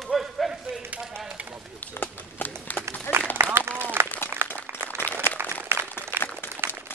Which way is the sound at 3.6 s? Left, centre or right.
Right.